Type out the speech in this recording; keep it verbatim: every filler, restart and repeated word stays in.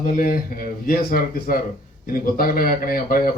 ಆಮೇಲೆ ವಿಜಯ ಸಾರಥಿ ಸರ್, ನಿನಗೆ ಗೊತ್ತಾಗಲ್ಲ ಕಣೆ, ಬರ.